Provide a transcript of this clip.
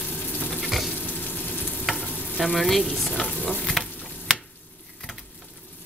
玉ねぎさんを。